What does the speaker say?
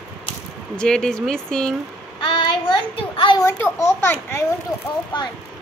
Z is missing. I want to open. I want to open.